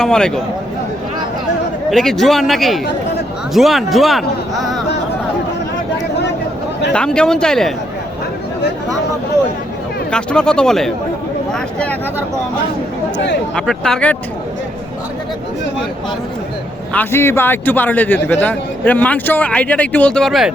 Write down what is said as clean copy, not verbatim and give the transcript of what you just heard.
আসসালামু আলাইকুম। এটা কি জোয়ান নাকি? জোয়ান জোয়ান। দাম কেমন চাইলেন? কাস্টমার কত বলে? আপনার টার্গেট 80 বা একটু পার হলে দিয়ে দিবে। তা এটা মাংস আইডিয়াটা একটু বলতে পারবেন?